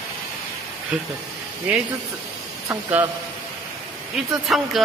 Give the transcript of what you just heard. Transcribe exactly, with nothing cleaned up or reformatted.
你一直唱歌，一直唱歌。